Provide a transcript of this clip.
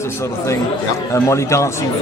This sort of thing. Yep. Molly dancing.